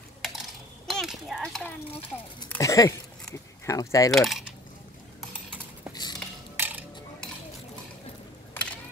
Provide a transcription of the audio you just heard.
นี่ เดี๋ยวเอาช้อนมาใส่ เอาใส่รถ